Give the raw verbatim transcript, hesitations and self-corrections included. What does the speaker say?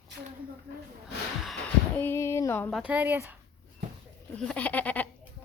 I no, baterie.